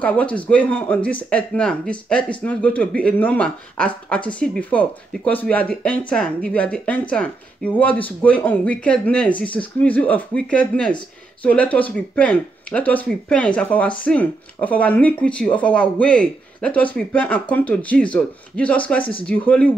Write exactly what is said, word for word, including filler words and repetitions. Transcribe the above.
At what is going on on this earth now. This earth is not going to be a normal as, as it is before, because we are the end time. We are the end time. The world is going on wickedness. It's a squeeze of wickedness. So let us repent. Let us repent of our sin, of our iniquity, of our way. Let us repent and come to Jesus. Jesus Christ is the holy.